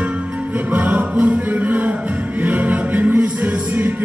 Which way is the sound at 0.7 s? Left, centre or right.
Right.